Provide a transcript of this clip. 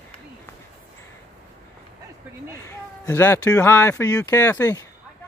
That is pretty neat. Is that too high for you, Kathy?